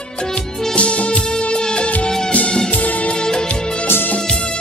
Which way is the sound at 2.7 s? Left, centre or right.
Left.